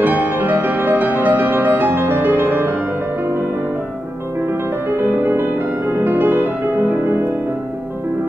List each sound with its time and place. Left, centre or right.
0.0 s music: right
4.9 s music: right